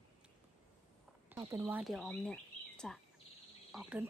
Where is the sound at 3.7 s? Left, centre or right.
Centre.